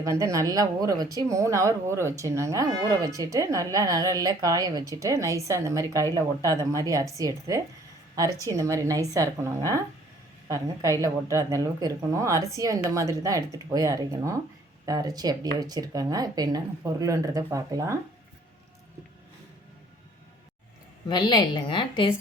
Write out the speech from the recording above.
வந்து நல்லா ஊற வச்சு 3 ஹவர் ஊற வச்சிடணுங்க. ஊற வச்சுட்டு நல்லா நிழல்ல காய வச்சுட்டு நைஸாக இந்த மாதிரி கையில் ஒட்டாத மாதிரி அரிசி எடுத்து அரைச்சி இந்த மாதிரி நைஸாக இருக்கணுங்க. பாருங்கள், கையில் ஒட்டாத அளவுக்கு இருக்கணும். அரிசியும் இந்த மாதிரி தான் எடுத்துகிட்டு போய் அரைக்கணும். இதை அரைச்சி அப்படியே வச்சுருக்காங்க. இப்போ என்னென்ன பொருளுன்றதை பார்க்கலாம். வெல்லம் இல்லைங்க, டேஸ்ட்.